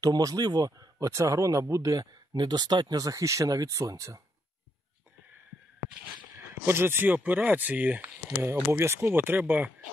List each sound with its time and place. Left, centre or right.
0.0 s speech: right
0.7 s a man's voice: right
3.0 s a man's voice: right
6.5 s speech: right
8.4 s speech: right